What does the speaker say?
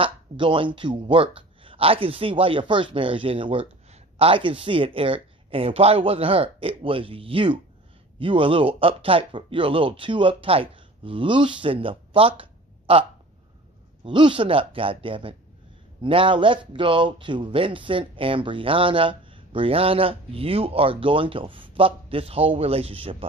Going to work. I can see why your first marriage didn't work. I can see it, Eric. And it probably wasn't her. It was you. You were a little uptight. You're a little too uptight. Loosen the fuck up. Loosen up, goddammit. Now let's go to Vincent and Brianna. Brianna, you are going to fuck this whole relationship up.